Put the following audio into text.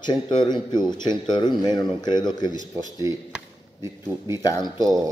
100 euro in più, 100 euro in meno, non credo che vi sposti di tanto.